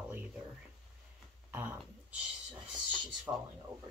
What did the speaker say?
Either. She's falling over.